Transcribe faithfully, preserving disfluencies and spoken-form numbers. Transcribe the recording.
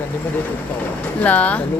อันนี้ไม่ได้ติดต่อ เหรอ แต่